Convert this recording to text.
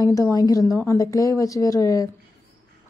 வாங்கியிருந்தோம். அந்த க்ளே வச்சு வேறு.